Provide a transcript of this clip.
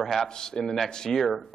Perhaps in the next year.